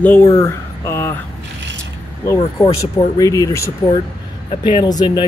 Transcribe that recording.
Lower core support, radiator support. That panel's in nice.